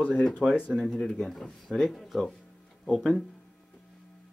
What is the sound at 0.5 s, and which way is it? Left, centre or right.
Speech, right.